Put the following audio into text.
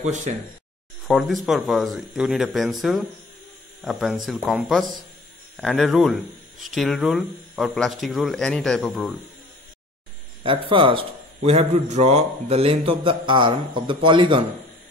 Question. For this purpose, you need a pencil, a pencil compass and a rule, steel rule or plastic rule, any type of rule. At first, we have to draw the length of the arm of the polygon.